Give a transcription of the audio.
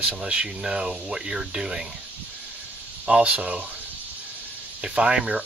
Unless you know what you're doing. Also, if I am your